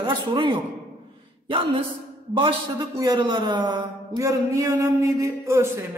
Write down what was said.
Kadar sorun yok. Yalnız başladık uyarılara. Uyarı niye önemliydi? ÖSYM.